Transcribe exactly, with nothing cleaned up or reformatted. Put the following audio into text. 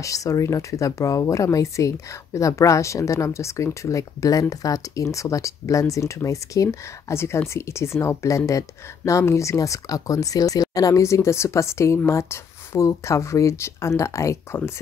Sorry, not with a brow, what am I saying? With a brush, and then I'm just going to like blend that in so that it blends into my skin. As you can see, it is now blended. Now I'm using a, a concealer, and I'm using the Superstay Matte Full Coverage Under Eye Concealer.